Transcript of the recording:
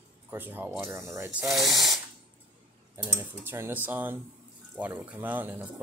Of course, your hot water on the right side. And then if we turn this on, water will come out, and then of course